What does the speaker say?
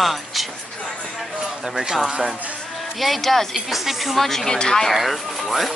Much. That makes no sense. Yeah, it does. If you sleep too much, you get tired. What?